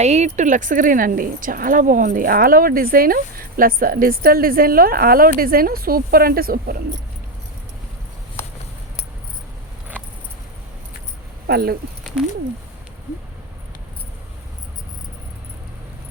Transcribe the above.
Light Lux green అండి, చాలా బాగుంది. All over design plus digital డిజైన్లో all over design super అంటే సూపర్ ఉంది. పళ్ళు.